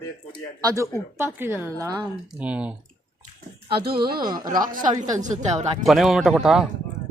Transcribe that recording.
ಅದು ಉಪ್ಪು ಹಾಕಿದಾರಲ್ಲ. ಅದು ರಾಕ್ ಸಾಲ್ಟ್ ಅನ್ಸುತ್ತೆ ಅವ್ರು ಹಾಕಿ. ಕೊನೆ ಮೊಮೆಂಟ ಕೊಟ್ಟ.